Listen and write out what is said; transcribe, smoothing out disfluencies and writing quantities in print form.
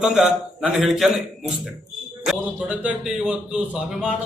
ನನ್ನ ಹೇಳಿಕೆಯನ್ನು ಮುಗಿಸ್ತೇನೆ. ಅವರು ತೊಡೆತಟ್ಟಿ ಇವತ್ತು ಸ್ವಾಭಿಮಾನ.